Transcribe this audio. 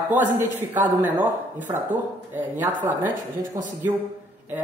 Após identificado o menor infrator, em ato flagrante, a gente conseguiu